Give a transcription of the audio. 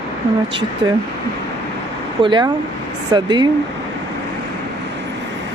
Бачите, поля, сади.